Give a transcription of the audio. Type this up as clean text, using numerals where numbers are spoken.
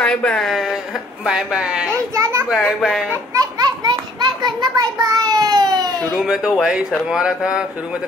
Bye bye bye bye bye bye. नहीं करना bye bye. शुरू में तो भाई शर्मा रहा था, शुरू में तो।